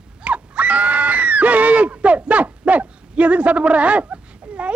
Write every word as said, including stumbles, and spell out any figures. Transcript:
ஏய், ஏய், ஏய், டேய், டேய், டேய், எதுக்கு சத்தம் போடுற?